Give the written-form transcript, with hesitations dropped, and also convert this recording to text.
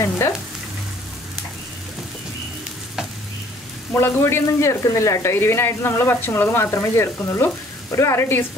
ഉണ്ട്. മുളക് പൊടിയൊന്നും ചേർക്കുന്നില്ല കേട്ടോ. എരിവിനായിട്ട് നമ്മൾ പച്ചമുളക് മാത്രമേ ചേർക്കുന്നുള്ളൂ. ഒരു അര ടീസ്പൂൺ.